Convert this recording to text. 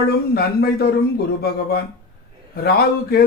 நன்மை தரும் குரு பகவான். ராகு.